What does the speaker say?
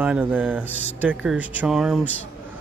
Of the stickers, charms.